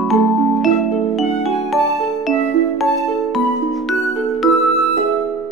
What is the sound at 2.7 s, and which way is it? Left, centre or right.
Music, centre.